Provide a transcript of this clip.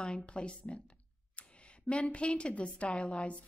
Placement. Men painted the stylized